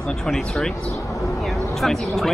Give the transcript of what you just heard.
23? Yeah.